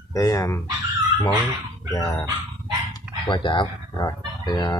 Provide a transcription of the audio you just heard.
Cái món gà qua chảo rồi thì.